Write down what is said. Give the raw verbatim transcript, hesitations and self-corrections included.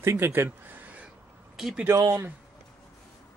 Think I can keep it on.